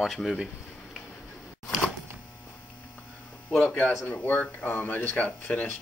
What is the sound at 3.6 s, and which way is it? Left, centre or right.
Speech, left.